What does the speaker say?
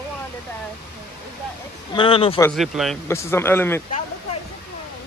I don't know if a zip line, but see some element. That look like zip line.